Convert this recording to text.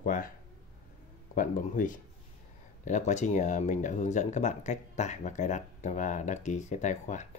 Qua các bạn bấm hủy. Đấy là quá trình mình đã hướng dẫn các bạn cách tải và cài đặt và đăng ký cái tài khoản.